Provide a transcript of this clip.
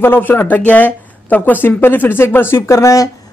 वाला ऑप्शन अटक गया है, तो आपको सिंपली फिर से एक बार स्वीप करना है।